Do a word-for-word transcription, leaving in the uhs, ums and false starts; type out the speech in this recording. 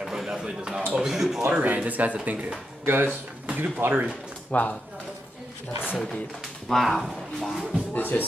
Bro definitely does not. Oh, we can do pottery. Right, this guy's a thinker. Guys, you can do pottery. Wow. That's so deep. Wow. Wow. This is.